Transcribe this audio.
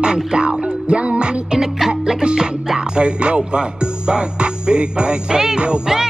Ain't out. Young money in the cut like a shank out. Take low bank, bank, big bank, take low bank.